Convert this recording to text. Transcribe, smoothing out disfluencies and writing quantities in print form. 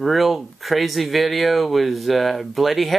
Real crazy video was Bloody.